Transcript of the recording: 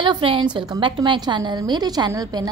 Hello friends, welcome back to my channel. मेरे channel पे ना।